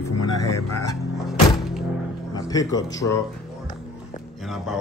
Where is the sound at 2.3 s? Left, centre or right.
Centre.